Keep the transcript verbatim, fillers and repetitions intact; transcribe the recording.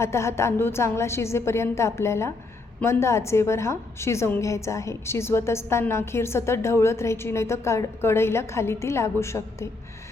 आता हा तांदूळ चांगला शिजेपर्यंत आपल्याला मंद आचेवर हा शिजवून घ्यायचा आहे. शिजवत असताना खीर सतत ढवळत राहायची, नाही तर कड कढईला खाली ती लागू शकते.